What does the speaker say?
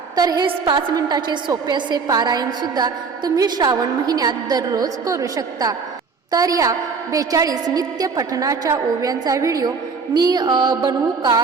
तर हे 5 मिनिटाचे सोपे असे पारायणसुद्धा तुम्ही श्रावण महिन्यात दररोज करू शकता. तर या 42 नित्य पठणाच्या ओव्यांचा व्हिडिओ मी बनवू का?